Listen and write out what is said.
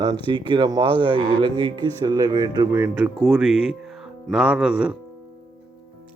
நான் சீக்கிரமாக இலங்கைக்கு செல்ல வேண்டும் என்று கூறி நாரதர்.